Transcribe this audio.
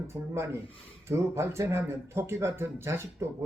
불만이 더 발전하면 토끼 같은 자식도.